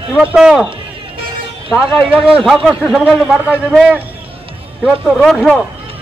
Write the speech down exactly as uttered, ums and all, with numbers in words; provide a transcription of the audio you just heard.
ಇವತ್ತು ಸಾಕ ಈಗಾಗಲೇ ಸಾಕಷ್ಟು ಸಭೆಗಳನ್ನು ಮಾಡ್ತಾ ಇದ್ದೀವಿ. ಇವತ್ತು ರೋಡ್ ಶೋ.